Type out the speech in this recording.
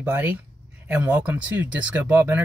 Everybody, and welcome to Disco Bob.